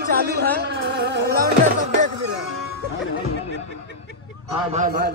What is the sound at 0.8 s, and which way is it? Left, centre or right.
Music, right.